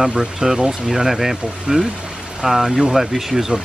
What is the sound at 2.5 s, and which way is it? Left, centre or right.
Speech, centre.